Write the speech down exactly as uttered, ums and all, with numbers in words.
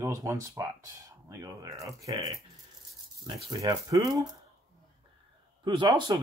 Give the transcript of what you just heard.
Goes one spot. Only go there. Okay. Next we have Pooh. Pooh's also